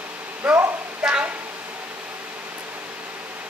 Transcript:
No, down.